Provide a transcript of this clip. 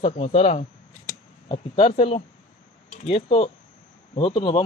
A comenzar a quitárselo. Y esto nosotros nos vamos.